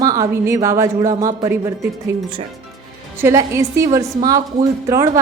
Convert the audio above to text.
આવીને વાવાઝોડામાં પરિવર્તિત થયું છે. છેલ્લા 80 વર્ષમાં કુલ ત્રણ.